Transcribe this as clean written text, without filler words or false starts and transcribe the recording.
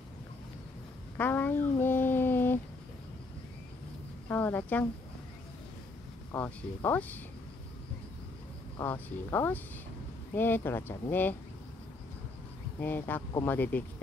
かわいいね。トラちゃん。ゴシゴシ。ゴシゴシ。ねえ、トラちゃんね。ねえ、抱っこまでできた。